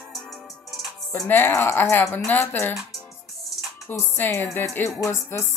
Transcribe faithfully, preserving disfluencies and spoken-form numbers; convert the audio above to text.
But now I have another who's saying that it was the